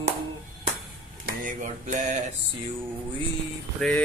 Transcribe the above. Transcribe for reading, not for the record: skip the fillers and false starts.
May God bless you, we pray.